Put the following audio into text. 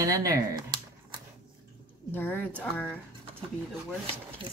And a nerd. Nerds are to be the worst.